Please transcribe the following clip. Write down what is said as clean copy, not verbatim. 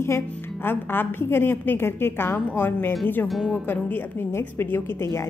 हैं। अब आप भी करें अपने घर के काम और मैं भी जो हूँ वो करूँगी अपनी नेक्स्ट वीडियो की तैयारी।